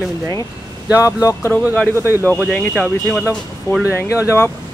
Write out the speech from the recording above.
मिल जाएंगे। जब आप लॉक करोगे गाड़ी को तो ये लॉक हो जाएंगे चाबी से, मतलब फोल्ड हो जाएंगे। और जब आप